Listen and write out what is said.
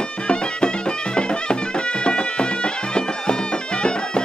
(no speech)